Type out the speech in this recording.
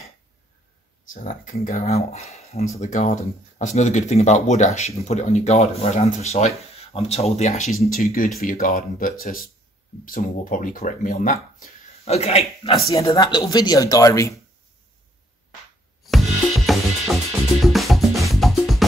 So that can go out onto the garden. That's another good thing about wood ash, you can put it on your garden, whereas anthracite, I'm told the ash isn't too good for your garden, but someone will probably correct me on that. Okay, that's the end of that little video diary.